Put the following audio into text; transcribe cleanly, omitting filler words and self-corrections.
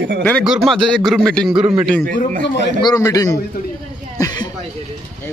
नहीं, ग्रुप में आ जाइए, group meeting, group meeting, group meeting.